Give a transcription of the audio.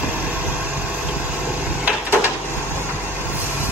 (no speech)